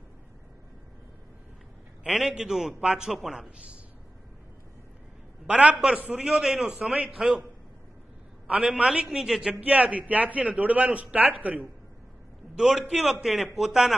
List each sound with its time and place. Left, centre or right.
2.0 s a man's voice: centre
5.5 s a man's voice: centre
8.7 s a man's voice: centre
9.5 s a man's voice: right
12.5 s a man's voice: centre